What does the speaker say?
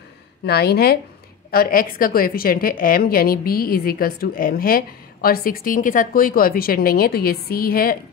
9 है और x का कोएफिशिएंट है m, यानी b is equals to m है और 16 के साथ कोई कोएफिशिएंट नहीं है तो ये c है।